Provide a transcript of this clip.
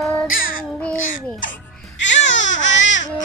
Long baby.